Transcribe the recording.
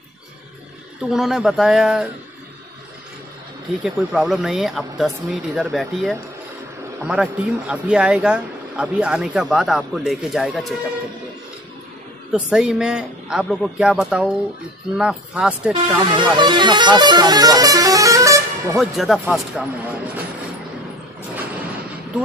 तो उन्होंने बताया ठीक है, कोई प्रॉब्लम नहीं है, आप 10 मिनट इधर बैठिए, हमारा टीम अभी आएगा, अभी आने का बाद आपको लेके जाएगा चेकअप के लिए। तो सही में आप लोगों को क्या बताऊँ, इतना फास्ट काम हुआ है, इतना फास्ट काम हुआ है, बहुत ज़्यादा फास्ट काम हुआ है।